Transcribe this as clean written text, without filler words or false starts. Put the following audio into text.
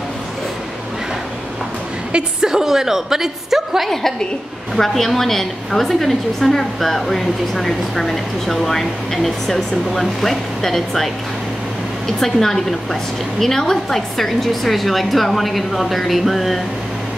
It's so little, but it's still quite heavy. I brought the M1 in. I wasn't gonna juice on her, but we're gonna juice on her just for a minute to show Lauren. And it's so simple and quick that it's like not even a question. You know, with like certain juicers, you're like, do I wanna get it all dirty? Blah.